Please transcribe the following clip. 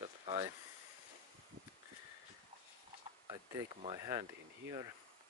That I take my hand in here.